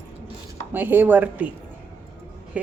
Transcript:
मग हे वरती. हे.